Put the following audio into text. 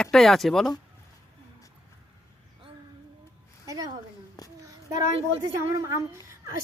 একটাই আছে, বলো। এটা হবে না। দাঁড়াও, আমি বলতেছি আমার।